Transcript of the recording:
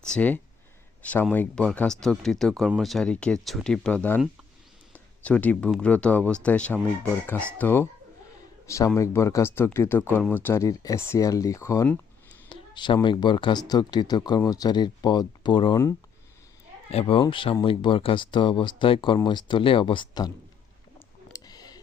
হচ্ছে সাময়িক বরখাস্তকৃত কর্মচারীকে ছুটি প্রদান, ছুটি ভোগরত অবস্থায় সাময়িক বরখাস্ত, সাময়িক বরখাস্তকৃত কর্মচারীর এসিআর লিখন, সাময়িক বরখাস্তকৃত কর্মচারীর পদ পূরণ এবং সাময়িক বরখাস্ত অবস্থায় কর্মস্থলে অবস্থান।